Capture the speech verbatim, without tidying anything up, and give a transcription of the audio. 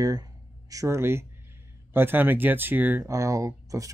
Here shortly. By the time it gets here, I'll have